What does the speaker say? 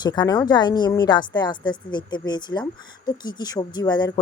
সেখানেও যাইনি, এমনি রাস্তায় আস্তে আস্তে দেখতে পেয়েছিলাম। তো কী কী সবজি বাজার।